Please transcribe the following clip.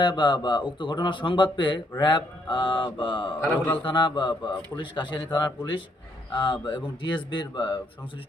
বা উক্ত ঘটনার সংবাদ পেয়ে র্যাব, লোকাল থানা বা পুলিশ, কাশিয়ানী থানার পুলিশ এবং ডিএসবির সংশ্লিষ্ট।